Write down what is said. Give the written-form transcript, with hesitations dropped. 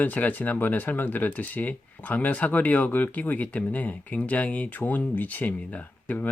제가 지난번에 설명드렸듯이 광명 사거리역을 끼고 있기 때문에 굉장히 좋은 위치입니다.